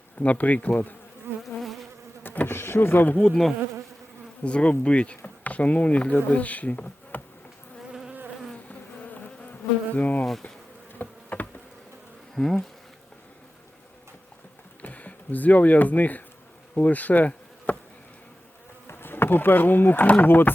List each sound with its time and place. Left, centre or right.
0.2 s bee: left
1.3 s bee: right
1.6 s bee: centre
2.2 s insect: left
2.6 s speech: left
4.4 s speech: left
6.3 s bee: left
8.5 s bee: left
10.9 s insect: left
12.3 s bee: centre
14.8 s speech: left
18.9 s speech: left
20.2 s bee: left